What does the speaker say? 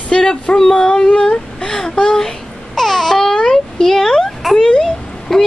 Sit up for mama. Yeah? Really?